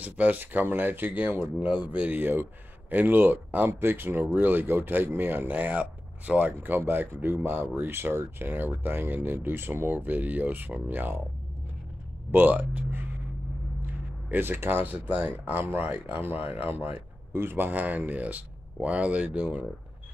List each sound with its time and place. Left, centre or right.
0.0 s speech: right
12.3 s speech: right
14.3 s speech: right
14.9 s speech: right